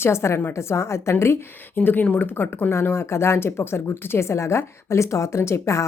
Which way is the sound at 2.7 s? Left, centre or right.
Left.